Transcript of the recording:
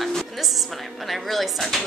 And this is when I really start to